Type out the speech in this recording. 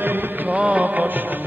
تا باشم.